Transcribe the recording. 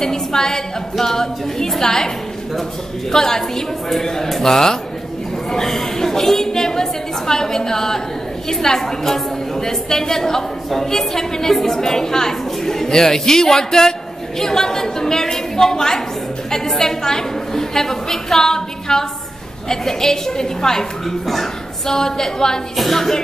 Satisfied about his life, called Azim. Huh? He never satisfied with his life because the standard of his happiness is very high. Yeah, he wanted to marry four wives at the same time, have a big car, big house at the age 25. So that one is not very